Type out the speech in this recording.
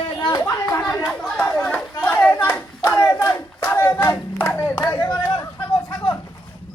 পারে নাই, পারে নাই, পারে নাই, পারে নাই। এবার এবার সাগর, সাগর।